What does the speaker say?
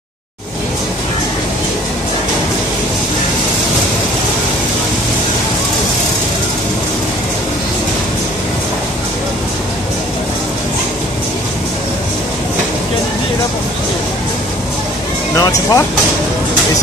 Kennedy est là pour finir. Non, tu crois?